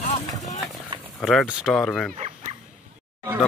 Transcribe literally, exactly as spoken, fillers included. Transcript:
Red Star win.